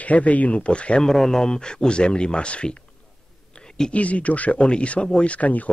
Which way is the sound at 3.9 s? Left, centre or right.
Left.